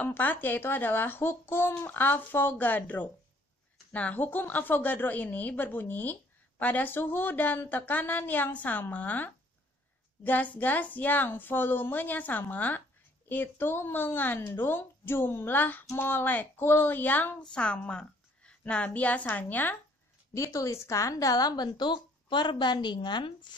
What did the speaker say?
Keempat yaitu adalah hukum Avogadro. Nah, hukum Avogadro ini berbunyi, pada suhu dan tekanan yang sama, gas-gas yang volumenya sama itu mengandung jumlah molekul yang sama. Nah, biasanya dituliskan dalam bentuk perbandingan.